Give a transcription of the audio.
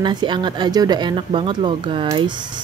Nasi hangat aja udah enak banget loh guys.